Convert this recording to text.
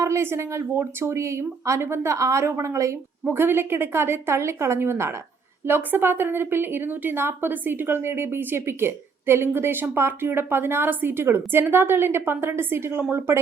ബീഹാറിലെ ജനങ്ങൾ വോട്ട് ചോരിയെയും അനുബന്ധ ആരോപണങ്ങളെയും മുഖവിലക്കെടുക്കാതെ തള്ളിക്കളഞ്ഞുവെന്നാണ്. ലോക്സഭാ തെരഞ്ഞെടുപ്പിൽ 240 സീറ്റുകൾ നേടിയ ബിജെപിക്ക് തെലുങ്കുദേശം പാർട്ടിയുടെ 16 സീറ്റുകളും ജനതാദളിന്റെ 12 സീറ്റുകളും ഉൾപ്പെടെ.